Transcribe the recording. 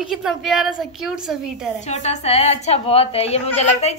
कितना प्यारा सा क्यूट सा हीटर है, छोटा सा है, अच्छा बहुत है ये। मुझे लगता है।